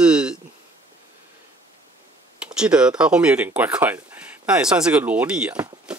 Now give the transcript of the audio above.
是记得它后面有点怪怪的，那也算是个萝莉啊。